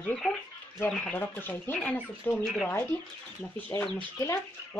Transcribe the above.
اوريكم زي ما حضراتكم شايفين أنا سبتهم يجروا عادي، مفيش اي مشكلة.